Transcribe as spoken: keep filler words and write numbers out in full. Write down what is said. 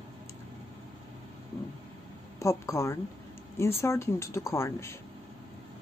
Popcorn, insert into the corner.